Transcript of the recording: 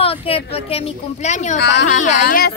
Que mi cumpleaños valía y eso.